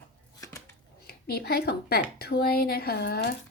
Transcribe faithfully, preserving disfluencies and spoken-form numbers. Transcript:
มีไพ่ของแปดถ้วยนะคะ